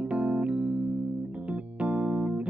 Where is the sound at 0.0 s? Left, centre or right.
Right.